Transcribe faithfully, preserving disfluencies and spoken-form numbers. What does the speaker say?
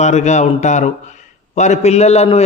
వారుగా ఉంటారు. వారి పిల్లలను.